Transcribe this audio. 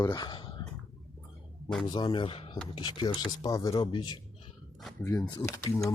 Dobra. Mam zamiar jakieś pierwsze spawy robić, więc odpinam.